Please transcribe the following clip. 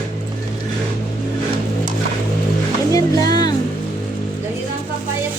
Ganyan lang. Dahirang kapayas.